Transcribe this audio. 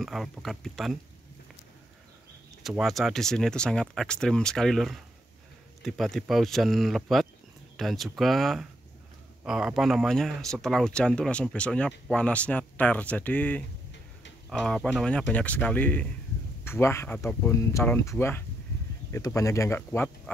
Alpukat Pitan. Cuaca di sini itu sangat ekstrim sekali lur. Tiba-tiba hujan lebat dan juga setelah hujan tuh langsung besoknya panasnya ter. Jadi banyak sekali buah ataupun calon buah itu banyak yang nggak kuat.